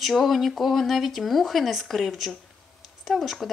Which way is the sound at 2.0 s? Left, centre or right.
Centre.